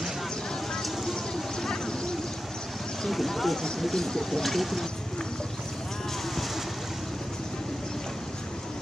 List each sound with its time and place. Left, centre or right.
1.6 s vehicle: left
3.0 s speech: centre
4.4 s a sound: centre